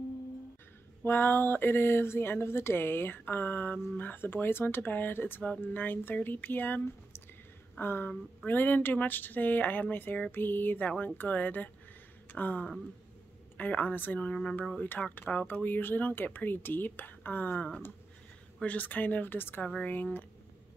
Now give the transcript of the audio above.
Well, it is the end of the day. The boys went to bed. It's about 9:30 p.m. Really didn't do much today. I had my therapy. That went good. I honestly don't even remember what we talked about, but we usually don't get pretty deep. We're just kind of discovering